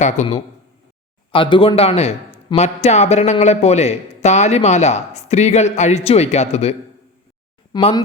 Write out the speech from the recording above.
അതുകൊണ്ടാണ് മറ്റാഭരണങ്ങളെപ്പോലെ താലിമാല സ്ത്രീകൾ അഴിച്ചു വയ്ക്കാത്തത്.